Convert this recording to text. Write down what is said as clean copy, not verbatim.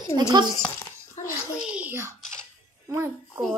I cut. Oh my God.